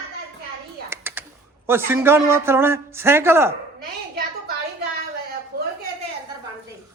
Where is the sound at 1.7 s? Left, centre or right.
Centre.